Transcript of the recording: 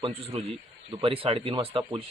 25 रोजी दुपारी 3:30 वाजता पोलीस.